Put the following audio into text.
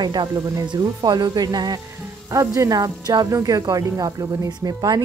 आप लोगों ने ज़रूर फॉलो करना है। अब जनाब चावलों के अकॉर्डिंग आप लोगों ने इसमें पानी।